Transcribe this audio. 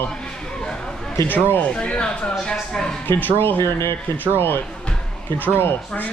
Control. Control here, Nick. Control it. Control.